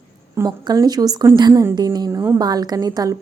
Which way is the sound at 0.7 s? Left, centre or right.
Right.